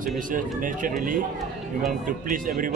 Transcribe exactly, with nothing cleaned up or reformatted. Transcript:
Services naturally memang to please everyone.